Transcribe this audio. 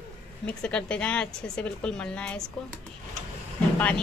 Mix करते जाएं अच्छे से, बिल्कुल मलना है इसको। फिर पानी।